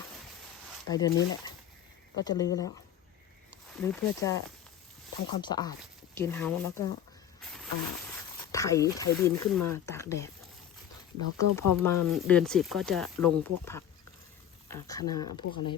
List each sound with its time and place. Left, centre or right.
0.9 s speech: centre
2.1 s speech: centre
7.4 s insect: centre
8.5 s speech: centre
11.3 s speech: centre